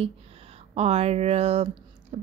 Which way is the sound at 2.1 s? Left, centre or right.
Right.